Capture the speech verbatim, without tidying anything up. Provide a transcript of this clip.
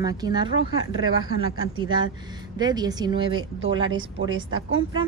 Máquina roja, rebajan la cantidad de diecinueve dólares por esta compra.